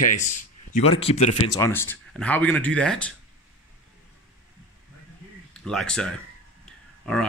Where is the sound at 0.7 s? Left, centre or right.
Centre.